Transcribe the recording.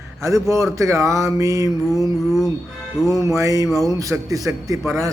அது போகிறதுக்கு ஆமீம் ஊம் room room I'm அவும் சக்தி சக்தி பரா.